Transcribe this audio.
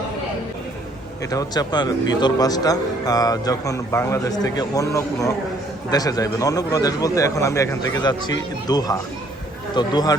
এটা হচ্ছে আপনার ভিতর পাশটা। যখন বাংলাদেশ থেকে অন্য কোনো দেশে যাইবেন, অন্য কোনো দেশ বলতে এখন আমি এখান থেকে যাচ্ছি দোহা। তো দোহার।